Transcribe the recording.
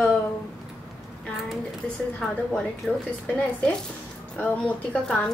And this is how the wallet looks. इस पे ना ऐसे मोती का काम।